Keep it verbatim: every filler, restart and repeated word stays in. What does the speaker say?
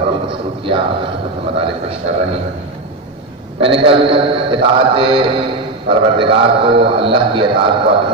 को शुरू किया, आपकी खिदमत में मतालिब पेश कर रहे हैं। मैंने कल इताअत परवरदिगार को, अल्लाह की इताअत को।